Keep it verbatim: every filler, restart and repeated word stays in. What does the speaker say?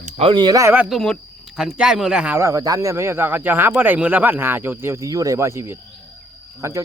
เอานี่ได้ว่าสมมุติคันจ่ายมื้อละห้าร้อยก็จำเนี่ยไปเนี่ยก็จะหาบ่ได้มื้อละพันห้าเจ้าเดียวสิอยู่ได้บ่ชีวิต คันเจ้า